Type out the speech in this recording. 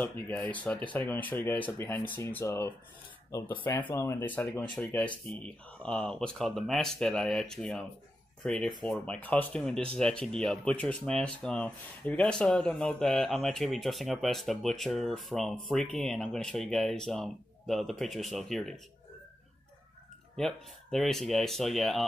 Up, you guys? So I decided to go and show you guys the behind the scenes of the fan film, and decided to go and show you guys the what's called the mask that I actually created for my costume. And this is actually the butcher's mask. If you guys don't know that, I'm actually gonna be dressing up as the butcher from Freaky, and I'm going to show you guys the picture. So here it is. Yep, there is, you guys. So yeah,